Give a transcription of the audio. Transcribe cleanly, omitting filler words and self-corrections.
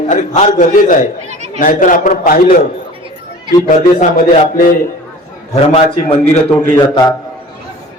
आणि फार गरजेचं आहे. नाहीतर आपण पाहिलं की परदेशामध्ये आपले धर्माची मंदिरं तोडली जातात.